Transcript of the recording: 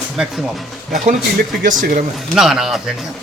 Maximum. এখনো কি electric এসছে গ্রামে? না না, আসেনি।